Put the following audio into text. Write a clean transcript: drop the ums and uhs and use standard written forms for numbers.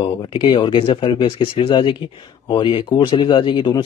होगा, ठीक है। ये ऑर्गेन्जा फैब्रिक इसकी स्लीव्स आ जाएगी और ये एक और स्लीव्स आ जाएगी, दोनों।